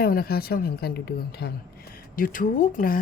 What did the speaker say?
นะคะ ช่องแห่งการดูดวงทาง YouTube นะ